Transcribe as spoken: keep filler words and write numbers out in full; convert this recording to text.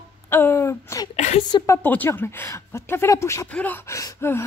Euh, c'est pas pour dire, mais va te laver la bouche un peu là. Euh,